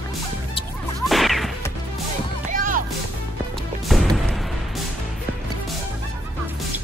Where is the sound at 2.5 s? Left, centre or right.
Right.